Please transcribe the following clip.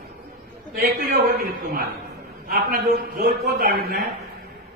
तो एक तो यो हो गिरित कुमार, आपने जो पोधा मिलना है।